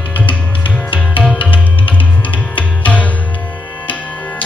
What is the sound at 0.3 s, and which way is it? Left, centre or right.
Music, left.